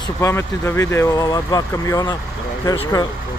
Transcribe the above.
Su pametni da vide ova dva kamiona teška.